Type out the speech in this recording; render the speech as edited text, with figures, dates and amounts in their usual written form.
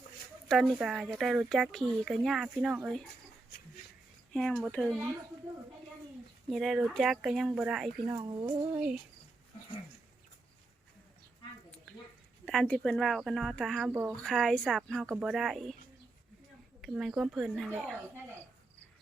ตอนนี้ก็อยากได้รถจักรขี่ก็ยากพี่น้องเอ้ย แฮงบ่ถึง อยากได้รถจักรก็ยังบ่ได้พี่น้องเอ้ย ตามที่เพิ่นเว้ากันเนาะ ถ้าเฮาบ่ขายทรัพย์เฮาก็บ่ได้ ก็แม่นความเพิ่นหั้นแหละ